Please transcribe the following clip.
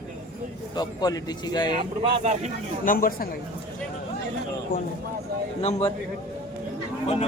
Top क्वालिटीची गाय आहे. Number सांगा की. कोण नंबर?